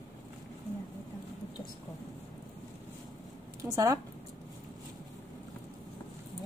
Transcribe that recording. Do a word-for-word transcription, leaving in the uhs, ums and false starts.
Nakita ko, Diyos ko. Ang sarap.